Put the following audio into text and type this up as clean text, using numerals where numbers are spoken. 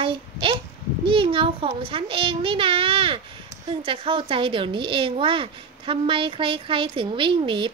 เอ๊ะ นี่เงาของฉันเองนี่นา เพิ่งจะเข้าใจเดี๋ยวนี้เองว่าทำไมใครๆถึงวิ่งหนี